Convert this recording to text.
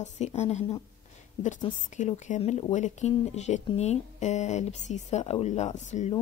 أنا هنا درت نص كيلو كامل، ولكن جاتني البسيسه اولا سلو.